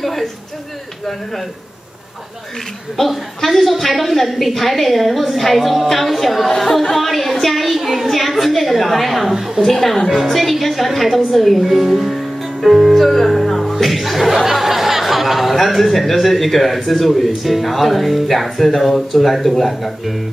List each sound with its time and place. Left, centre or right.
0.0 s a sound: centre
3.4 s a child's voice: centre
9.3 s a woman's voice: centre
9.7 s speech: centre